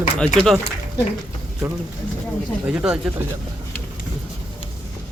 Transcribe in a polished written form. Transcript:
അയച്ചോട്ടോ. അയച്ചോട്ടോ, അയച്ചോട്ടോ.